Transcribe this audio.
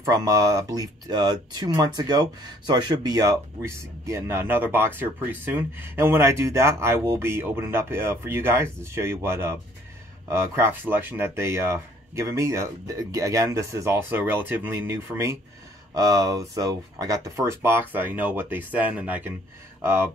From I believe 2 months ago, so I should be getting another box here pretty soon. And when I do that, I will be opening it up for you guys to show you what craft selection that they given me. Again, this is also relatively new for me. So I got the first box. I know what they send, and I can